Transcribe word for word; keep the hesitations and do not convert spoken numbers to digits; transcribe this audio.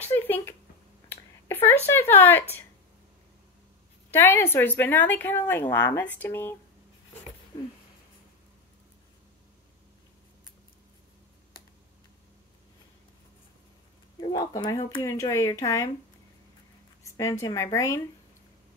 Actually think, at first I thought dinosaurs, but now they kind of like llamas to me. Hmm. You're welcome. I hope you enjoy your time spent in my brain.